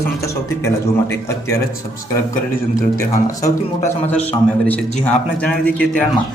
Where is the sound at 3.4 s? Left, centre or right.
Centre.